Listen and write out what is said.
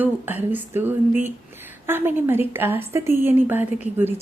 అరుస్తూ ఉంది. ఆమెని మరి కాస్త తీయని బాధకి గురి.